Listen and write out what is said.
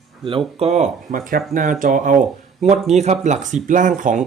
แล้วก็มาแคปหน้าจอเอา งวดนี้ครับหลัก10ล่างของ